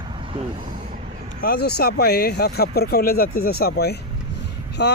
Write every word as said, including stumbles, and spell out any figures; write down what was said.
हा जो साप आहे हा खापर खवल्या जातीचा साप आहे. हा.